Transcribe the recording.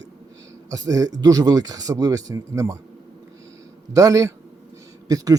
Дуже великих особливостей нема. Далі підключ.